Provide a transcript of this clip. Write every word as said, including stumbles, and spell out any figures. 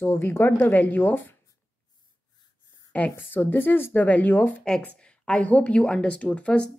So we got the value of x. So this is the value of x. I hope you understood. First,